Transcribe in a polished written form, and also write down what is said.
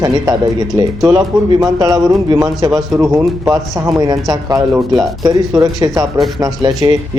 ताब्यात घेतले. सोलापूर विमानतळावरून विमानसेवा सुरू होऊन 5-6 महिन्यांचा काळ लोटला तरी सुरक्षेचा प्रश्न असल्याचे.